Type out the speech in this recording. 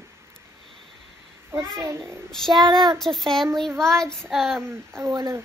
What's her name? Shout out to Family Vibes. I want to.